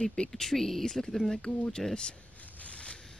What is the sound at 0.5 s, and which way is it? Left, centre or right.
Speech, centre.